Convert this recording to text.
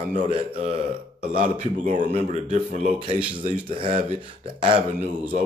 I know that a lot of people gonna remember the different locations they used to have it, the avenues.